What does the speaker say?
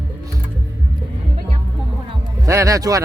ใส่แนวชวน